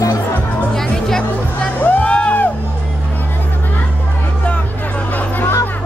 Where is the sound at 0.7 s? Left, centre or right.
Centre.